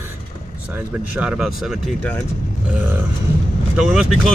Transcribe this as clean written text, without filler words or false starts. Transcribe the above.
Sign's been shot about 17 times. So we must be close.